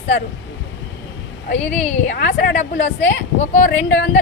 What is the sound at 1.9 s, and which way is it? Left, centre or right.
A woman's voice, left.